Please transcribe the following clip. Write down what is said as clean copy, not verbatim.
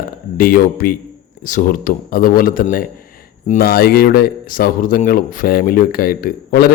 DOP സുഹൃത്തും അതുപോലെ തന്നെ നായികയുടെ സൗഹൃദങ്ങളും ഫാമിലിയൊക്കെ ആയിട്ട് വളരെ.